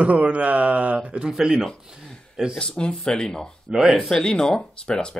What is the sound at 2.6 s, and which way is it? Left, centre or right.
Speech, centre.